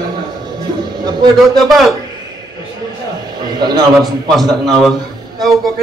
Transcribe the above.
Apa Dr. Bang? Saya tak kenal bang, sumpah saya tak kenal bang. Tahu kau.